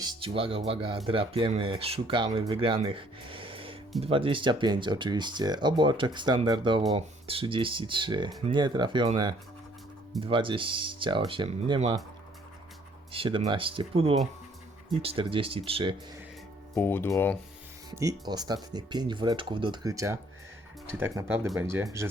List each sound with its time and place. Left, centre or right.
0.0 s speech: right
13.1 s speech: right
16.7 s speech: centre
17.9 s speech: centre